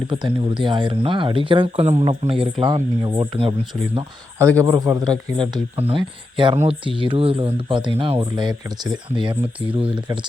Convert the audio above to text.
கண்டிப்பாக தண்ணி உறுதியாக ஆயிருங்கன்னா அடிக்கிறதுக்கு கொஞ்சம் முன்ன பின்ன இருக்கலாம், நீங்கள் ஓட்டுங்க அப்படின்னு சொல்லியிருந்தோம். அதுக்கப்புறம் ஃபர்தராக கீழே ட்ரில் பண்ணுவேன். 220 வந்து பார்த்திங்கன்னா ஒரு லேயர் கிடச்சிது. அந்த 220 கிடச்சி.